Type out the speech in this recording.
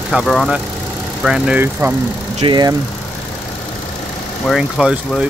Cover on it, brand new from GM. We're in closed loop.